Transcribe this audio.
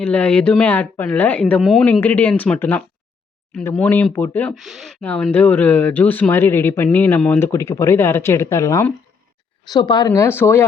இல்லை எதுவுமே ஆட் பண்ணல. இந்த 3 இன்க்ரீடியன்ட்ஸ் மட்டும்தான். இந்த மூணையும் போட்டு நான் வந்து ஒரு ஜூஸ் மாதிரி ரெடி பண்ணி நம்ம வந்து குடிக்க போகிறோம். இதை அரைச்சி எடுத்துடலாம். ஸோ பாருங்கள், சோயா.